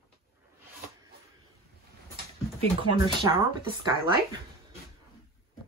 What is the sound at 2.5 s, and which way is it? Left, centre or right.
Speech, centre.